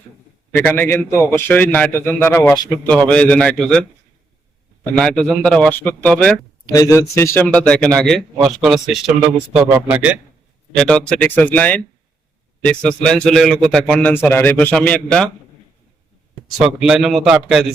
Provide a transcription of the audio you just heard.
এখানে কিন্তু অবশ্যই নাইট্রোজেন দ্বারা ওয়াশ করতে হবে। এই যে নাইট্রোজেন, নাইট্রোজেন দ্বারা ওয়াশ করতে হবে। এই যে সিস্টেমটা দেখেন, আগে ওয়াশ করার সিস্টেমটা বুঝতে হবে আপনাকে। এটা হচ্ছে discharge line, discharge line চলে গেল কোথায়? কন্ডেন্সার। আর এই পাশে আমি একটা সকেট লাইনের মতো আটকায় দিচ্ছি।